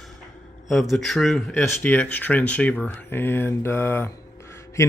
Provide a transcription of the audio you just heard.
of the truSDX transceiver, and he